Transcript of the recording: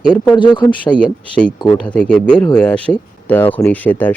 এরপর যখন সাইয়ান সেই কোঠা থেকে বের হয়ে আসে, তখনই সে তার